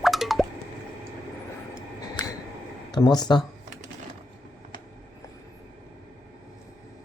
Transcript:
다 먹었어.